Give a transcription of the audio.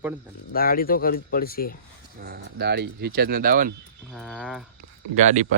પણ દાડી તો કરવી જ પડશે. હા, દાડી રિચાર્જ ના દાવન. હા. ગાડી.